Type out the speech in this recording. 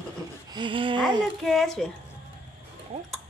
Halo guys.